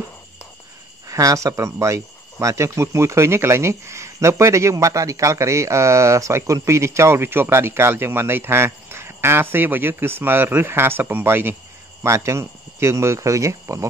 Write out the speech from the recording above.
58។ បាទអញ្ចឹងក្មួយក្មួយឃើញទេកន្លែងនេះនៅពេលដែលយើងបំបត្តិរ៉ាឌីកាល់ការ៉េស្វ័យគុណ2នេះចោលវាជាប់រ៉ាឌីកាល់អញ្ចឹងបានន័យថា AC របស់យើងគឺស្មើរឹស58នេះ។ បាទអញ្ចឹងយើងមើលឃើញទេបង?